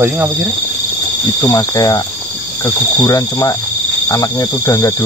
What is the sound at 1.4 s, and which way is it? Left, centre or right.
Speech, left.